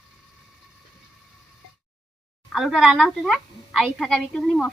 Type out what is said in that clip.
আলুটা রান্না হতে থাক, আর এই ফাঁকে আমি একটুখানি।